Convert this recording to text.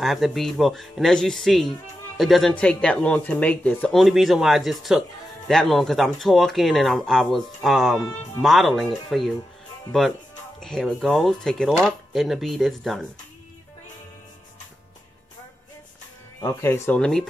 I have the bead roll. And as you see, it doesn't take that long to make this. The only reason why I just took that long because I'm talking and I was modeling it for you. But here it goes. Take it off and the bead is done. Okay, so let me